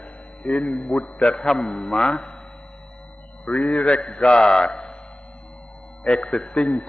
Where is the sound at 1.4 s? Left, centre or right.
Centre.